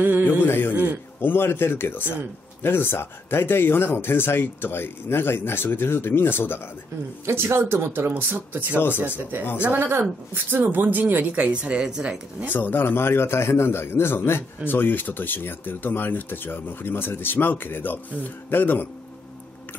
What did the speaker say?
良くないように思われてるけどさ、だけどさ、大体世の中の天才とか、なんか成し遂げてる人ってみんなそうだからね。違うと思ったらもうさっと違うことやってて、なかなか普通の凡人には理解されづらいけどね。そう、だから周りは大変なんだけどね、そのね、そういう人と一緒にやってると周りの人たちはもう振り回されてしまうけれど、だけども、